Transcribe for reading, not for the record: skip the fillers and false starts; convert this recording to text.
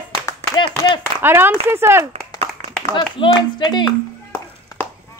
Yes, yes. आराम से sir. Sir, slow and steady.